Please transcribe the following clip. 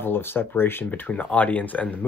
Level of separation between the audience and the